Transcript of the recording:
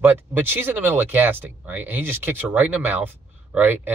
But she's in the middle of casting, right? And he just kicks her right in the mouth, right?